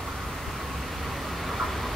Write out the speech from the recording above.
(no speech)